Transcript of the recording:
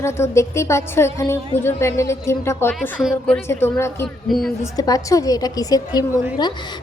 তো দেখতেই পাচ্ছ এখানে পুজোর প্যান্ডেলের থিমটা কত সুন্দর করেছে। তোমরা কি বুঝতে পারছো যে এটা কিসের থিম বন্ধুরা?